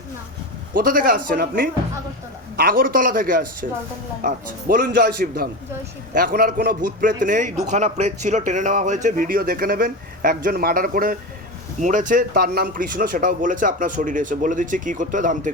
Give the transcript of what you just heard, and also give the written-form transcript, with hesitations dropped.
না। কোথা থেকে আসছেন আপনি? আগরতলা। আগরতলা থেকে আসছেন। আচ্ছা, বলুন জয় শিবধাম। জয় শিব। এখন আর কোনো ভূত প্রেত নেই, দুখানা প্রেত ছিল, টেনে নেওয়া হয়েছে। ভিডিও দেখে নেবেন। একজন মার্ডার করে মরেছে, তার নাম কৃষ্ণ, সেটাও বলেছে আপনার শরীরে এসে। বলে দিচ্ছি কী করতে হয় ধাম থেকে।